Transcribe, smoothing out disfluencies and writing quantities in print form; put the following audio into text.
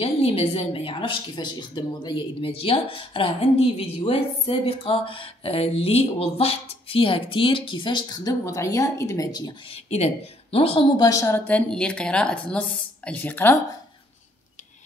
اللي مازال ما يعرفش كيفاش يخدم وضعية إدماجية، راه عندي فيديوهات سابقة اللي وضحت فيها كتير كيفاش تخدم وضعية إدماجية. إذا نروح مباشرة لقراءة نص الفقرة.